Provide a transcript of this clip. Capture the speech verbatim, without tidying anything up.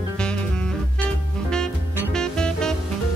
(no speech)